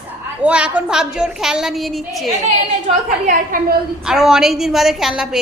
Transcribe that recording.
ও এখন ভাবছে ওর খেলনা নিয়ে নিচ্ছে। জল খাবি আর ঠান্ডা জল দিচ্ছি। আর ও অনেকদিন বাদে খেলনা পেয়ে।